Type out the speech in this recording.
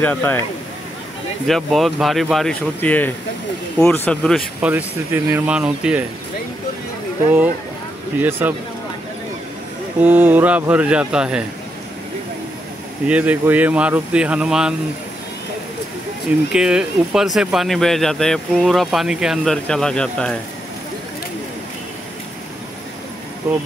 जाता है। जब बहुत भारी बारिश होती है, पूर सदृश परिस्थिति निर्माण होती है, तो ये सब पूरा भर जाता है। ये देखो, ये मारुति हनुमान, इनके ऊपर से पानी बह जाता है, पूरा पानी के अंदर चला जाता है। तो।